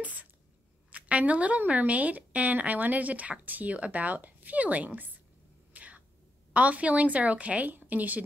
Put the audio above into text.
I'm the Little Mermaid, and I wanted to talk to you about feelings. All feelings are okay, and you should